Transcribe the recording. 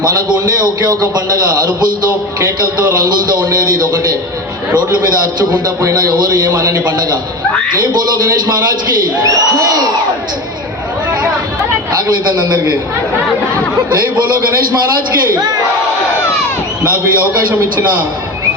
మనకు ఉండే ఒకే ఒక పండగ, అరుపులతో, కేకలతో, రంగులతో ఉండేది ఇది ఒకటే. రోడ్ల మీద అరుచుకుంటా పోయినా ఎవరు ఏమనని పండగ. జై బోలో గణేష్ మహారాజ్ కి. ఆకలి అవుతుంది అందరికి. జై బోలో గణేష్ మహారాజ్ కి. నాకు ఈ అవకాశం ఇచ్చిన.